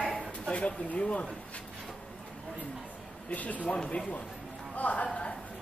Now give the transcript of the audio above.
They got the new one. It's just one big one. Oh, okay.